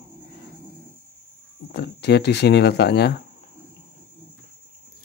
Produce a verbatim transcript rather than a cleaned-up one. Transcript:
Dia di sini letaknya.